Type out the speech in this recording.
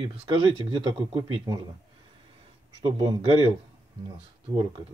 И скажите, где такой купить можно, чтобы он горел у нас, творог этот.